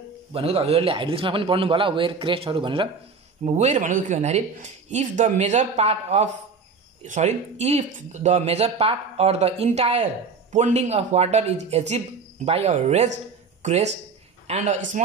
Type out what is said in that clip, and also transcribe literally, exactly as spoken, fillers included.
भनेको त हजुरहरूले हाइड्रोलिक्समा पनि पढ्नुभयो होला वेयर क्रेस्टहरू भनेर। वेयर भनेको के भन्दाखेरि if the major part of sorry if the major part or the entire ponding of water is achieved by a raised crest and a small.